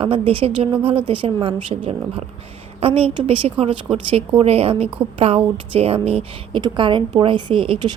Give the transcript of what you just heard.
আমার দেশের জন্য ভালো, দেশের মানুষের জন্য ভালো। আমি একটু বেশি খরচ করছি করে আমি খুব প্রাউড যে আমি একটু কারেন্ট পোড়াইছি, একটু।